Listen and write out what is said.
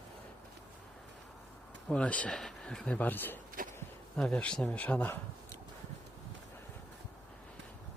Po lesie jak najbardziej. Nawierzchnia mieszana.